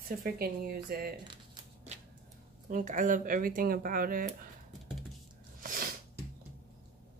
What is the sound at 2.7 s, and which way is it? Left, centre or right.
A woman's voice, right.